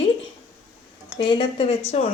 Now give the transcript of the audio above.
വെയിലത്ത് വെച്ച്.